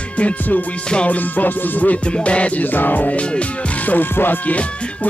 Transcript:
Until we saw them busters with them badges on. So fuck it.